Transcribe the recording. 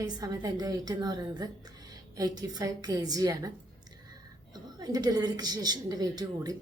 ഈ സമയത്ത് എന്റെ വെയിറ്റ് എന്ന് പറയുന്നത് 85 kg ആണ്. അപ്പോൾ എന്റെ ഡെലിവറിക്ക് ശേഷം എന്റെ വെയിറ്റ് കൂടി.